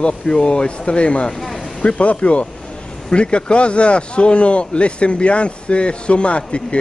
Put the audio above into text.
Proprio estrema. Qui proprio l'unica cosa sono le sembianze somatiche.